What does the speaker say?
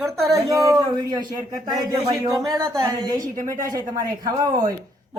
કરતા રહેજો. Video share કરતા રહેજો ભાઈઓ. દેશી ટમેટા અને દેશી ટમેટા છે, તમારે ખાવા હોય.